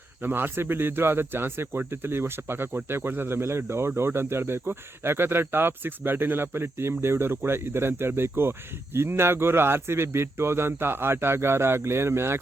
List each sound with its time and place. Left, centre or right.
0.2 s speech: right